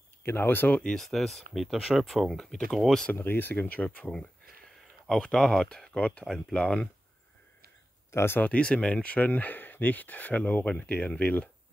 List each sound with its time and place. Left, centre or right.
0.2 s speech: left
0.8 s speech: centre
2.3 s speech: centre
3.2 s speech: left
5.0 s speech: centre
5.9 s speech: left
6.2 s speech: centre
8.1 s speech: left
8.5 s speech: left
10.7 s speech: left